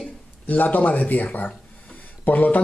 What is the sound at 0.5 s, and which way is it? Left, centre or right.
Speech, left.